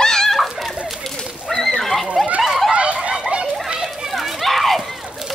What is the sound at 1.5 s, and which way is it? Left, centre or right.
Neigh, centre.